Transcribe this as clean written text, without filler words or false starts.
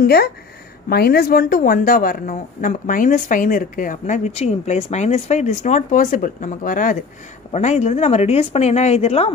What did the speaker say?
இங்கே -1 to 1 தான் வரணும். நமக்கு -5 இருக்குது அப்படின்னா which implies -5 is not possible, நமக்கு வராது. அப்படின்னா இதுலேருந்து நம்ம ரெடியூஸ் பண்ணி என்ன எழுதிடலாம்?